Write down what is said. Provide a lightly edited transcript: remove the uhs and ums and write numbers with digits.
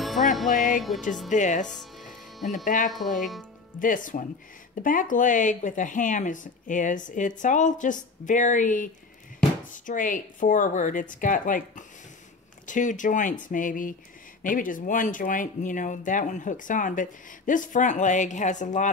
Front leg, which is this, and the back leg, this one. The back leg with a ham is it's all just very straightforward. It's got like two joints, maybe just one joint, and you know, that one hooks on. But this front leg has a lot